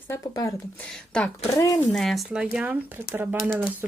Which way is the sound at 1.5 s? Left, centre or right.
Left.